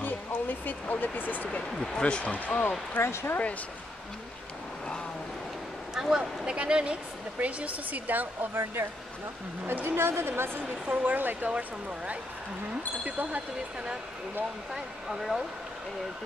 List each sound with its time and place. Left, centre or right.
0.0 s speech: left
1.8 s speech: centre
2.3 s speech: left
3.0 s speech: left
5.9 s speech: centre
6.5 s a woman's voice: right
10.9 s speech: right
13.0 s speech: right
14.7 s speech: centre